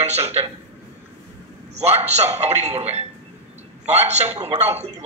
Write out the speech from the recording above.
Consultant WhatsApp அப்படின்னு போடுவேன். வாட்ஸ்அப்னு போட்டால் அவன் கூப்பிடுவான்.